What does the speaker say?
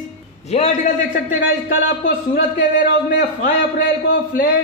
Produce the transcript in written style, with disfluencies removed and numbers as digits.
ये आर्टिकल देख सकते हैं गाइस, कल आपको सूरत के वेयर हाउस में 5 अप्रैल को फ्लैट।